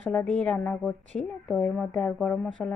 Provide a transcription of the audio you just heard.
মশলা দিয়ে রান্না করছি, তো এর মধ্যে আর গরম মশলা।